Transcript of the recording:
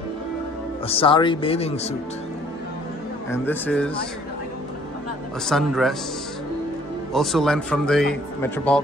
A sari bathing suit. And this is a sundress, also lent from the Metropolitan.